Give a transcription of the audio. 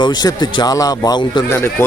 భవిష్యత్తు చాలా బాగుంటుందని.